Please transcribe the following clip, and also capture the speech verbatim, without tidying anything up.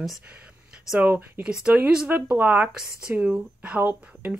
So you can still use the blocks to help.